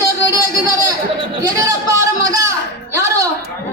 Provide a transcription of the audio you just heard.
Ready ಆಗಿದ್ದಾರೆ. ಯಡಿಯೂರಪ್ಪ ಅವರ ಮಗ ಯಾರು?